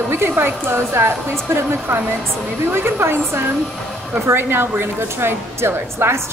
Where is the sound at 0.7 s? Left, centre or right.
Right.